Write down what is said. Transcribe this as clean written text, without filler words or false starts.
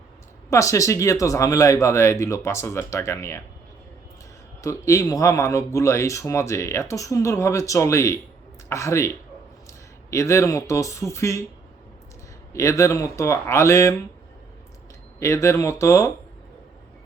বা শেষে গিয়ে তো ঝামেলায় বাঁধায় দিল 5,000 টাকা নিয়ে। তো এই মহামানবগুলো এই সমাজে এত সুন্দরভাবে চলে, আহারে, এদের মতো সুফি, এদের মতো আলেম, এদের মতো।